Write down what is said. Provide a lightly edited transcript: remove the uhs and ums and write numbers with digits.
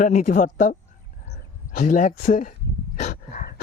নিতে পারতাম রিল্যাক্সে।